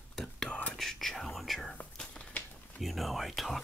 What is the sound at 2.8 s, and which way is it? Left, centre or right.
Speech, centre.